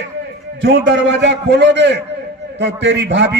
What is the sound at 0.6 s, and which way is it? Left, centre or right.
A man's voice, right.